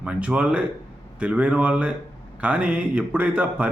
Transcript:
మంచి వాళ్ళే, తెలివైన వాళ్ళే. కానీ ఎప్పుడైతే ఆ